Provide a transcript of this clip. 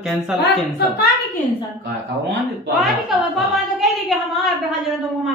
Cancel, cancel. का की cancel? का वहाँ का की का, पापा तो कह रही कि हम आए हाजिर तो हमारे।